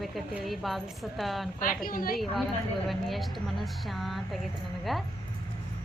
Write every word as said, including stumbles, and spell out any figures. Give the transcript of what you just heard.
ಬೇಕಂತೇಳಿ ಭಾಳ ಸತ ಅನ್ಕೊಳಕತ್ತೀನಿ ರೀ. ಇವಾಗಂತೂ ಬನ್ನಿ, ಎಷ್ಟು ಮನಸ್ಸು ಶಾಂತ ಆಗೈತಿ ನನಗೆ.